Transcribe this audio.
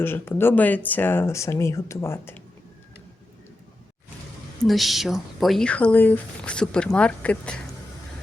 Дуже подобається самій готувати. Ну що, поїхали в супермаркет.